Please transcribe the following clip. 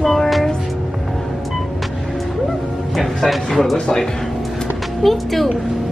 Floors. Yeah, I'm excited to see what it looks like. Me too.